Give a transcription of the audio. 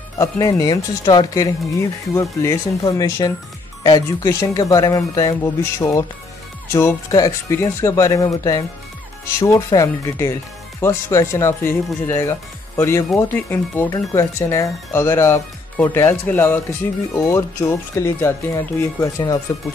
अपने नेम से स्टार्ट करें, give your place information, education के बारे में बताएं, वो भी शॉर्ट, जॉब्स का एक्सपीरियंस के बारे में बताएं, short family detail। First question आपसे यही पूछा जाएगा और ये बहुत ही इंपॉर्टेंट क्वेश्चन है। अगर आप होटल्स के अलावा किसी भी और जॉब्स के लिए जाते हैं तो ये क्वेश्चन आपसे पूछा।